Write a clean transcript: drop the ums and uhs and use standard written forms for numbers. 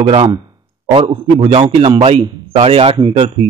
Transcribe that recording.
और उसकी भुजाओं की लंबाई 8.5 मीटर थी।